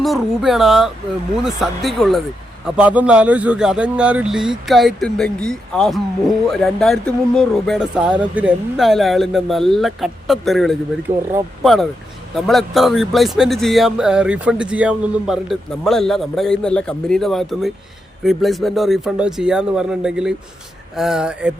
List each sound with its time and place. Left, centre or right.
0.0 s a man's voice: centre
11.1 s speech: right
11.6 s a man's voice: centre